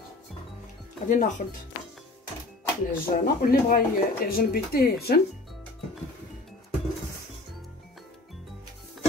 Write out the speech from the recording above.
غادي ناخذ العجانه، واللي بغى يعجن بيديه يعجن.